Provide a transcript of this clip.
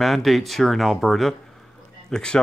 Mandates here in Alberta, except.